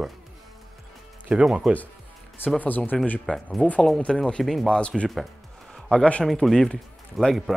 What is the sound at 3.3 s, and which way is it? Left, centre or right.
Speech, left.